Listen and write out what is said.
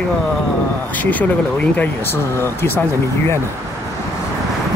这个新修那个楼应该也是第三人民医院的。